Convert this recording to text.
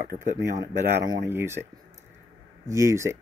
Doctor put me on it, but I don't want to use it. Use it.